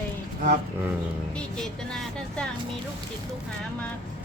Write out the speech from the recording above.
ครับ ที่เจตนาท่านสร้างมีลูกศิษย์ลูกหามา